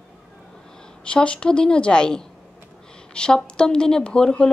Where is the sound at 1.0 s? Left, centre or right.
Centre.